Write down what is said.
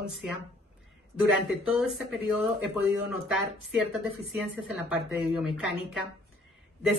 Durante todo este periodo he podido notar ciertas deficiencias en la parte de biomecánica.